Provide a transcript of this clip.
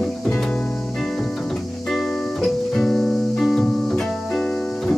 (no speech)